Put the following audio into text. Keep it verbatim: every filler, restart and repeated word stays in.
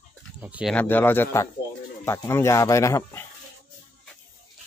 โอเคนะครับ เดี๋ยวเราจะตัก ตักน้ำยาไปนะครับ